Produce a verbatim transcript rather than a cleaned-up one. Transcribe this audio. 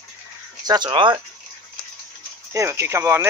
So that's alright. Yeah, my cucumber on.